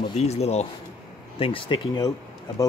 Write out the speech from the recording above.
Of these little things sticking out about.